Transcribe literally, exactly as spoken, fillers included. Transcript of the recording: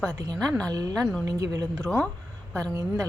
பார்த்திங்கன்னா நல்லா நுணுங்கி விழுந்துடும். பாருங்கள், இந்த.